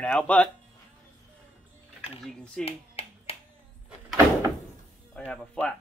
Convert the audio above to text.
Now, but as you can see, I have a flat.